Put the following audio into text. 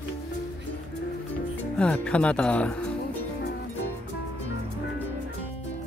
아, 편하다.